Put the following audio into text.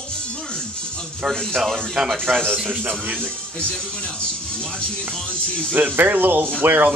It's hard to tell. Every time I try this, there's no music. As everyone else watching it on TV. Very little wear on.